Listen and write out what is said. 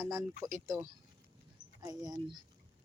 Ko ito. Ayan.